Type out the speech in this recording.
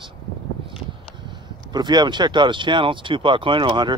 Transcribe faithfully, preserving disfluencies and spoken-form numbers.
But if you haven't checked out his channel, it's Tupac Coin Roll Hunter.